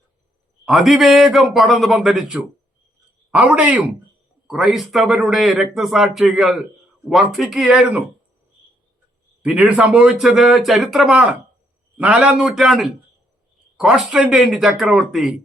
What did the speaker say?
അതിവേഗം പടർന്നു പന്തലിച്ചു. അവിടെയും ക്രൈസ്തവരുടെ രക്തസാക്ഷികൾ വർദ്ധിക്കുകയായിരുന്നു. പിന്നീട് സംഭവിച്ചത് ചരിത്രമാണ്. 4-ാം നൂറ്റാണ്ടിൽ കോൺസ്റ്റന്റൈൻ ചക്രവർത്തി